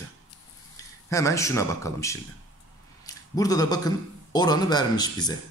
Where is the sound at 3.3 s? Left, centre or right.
Centre.